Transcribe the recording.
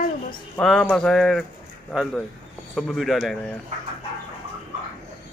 हाँ बस यार डाल दो, सब भी डाले ना यार।